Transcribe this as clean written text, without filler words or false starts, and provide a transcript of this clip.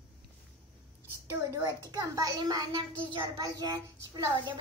1, 2, 3, 4, 5, 6, 7, 8, 9, 10.